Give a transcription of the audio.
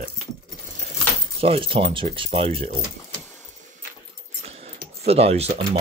So it's time to expose it all. For those that are